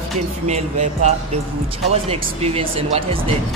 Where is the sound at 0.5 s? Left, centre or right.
Right.